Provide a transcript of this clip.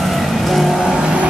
(no speech)